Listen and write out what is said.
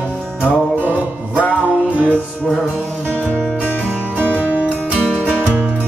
All around this world.